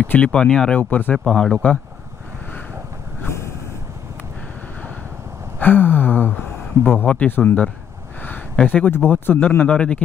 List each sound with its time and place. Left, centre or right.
0.0 s speech: centre
0.7 s speech: left
1.1 s speech: centre
3.2 s vehicle: left
5.6 s gasp: left
6.8 s speech: left
8.6 s speech: left